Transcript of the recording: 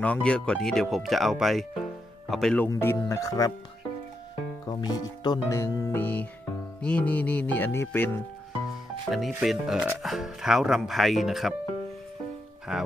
น้องเยอะกว่านี้เดี๋ยวผมจะเอาไป ลงดินนะครับ ก็มีอีกต้นหนึ่งมี นี่อันนี้เป็น เท้ารำไพนะครับ ผ่า